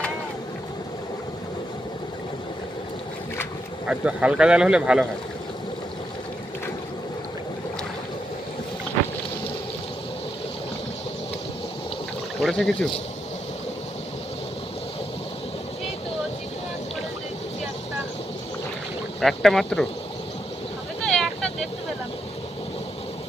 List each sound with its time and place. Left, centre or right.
3.8 s a man's voice: centre
12.4 s speech: centre
19.2 s a man's voice: centre
21.0 s vehicle: centre